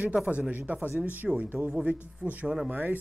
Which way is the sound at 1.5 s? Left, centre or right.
Right.